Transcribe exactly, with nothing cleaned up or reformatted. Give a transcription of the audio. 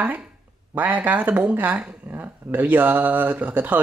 Ba cái tới bốn cái. Đó. Để giờ là cái thời.